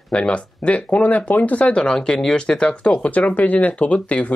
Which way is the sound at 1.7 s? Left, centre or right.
Centre.